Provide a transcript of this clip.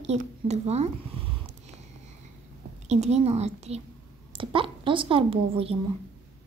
І два, і дві ноздрі. Тепер розфарбовуємо.